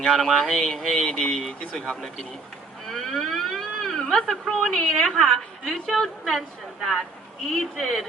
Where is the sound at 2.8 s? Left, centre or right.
Centre.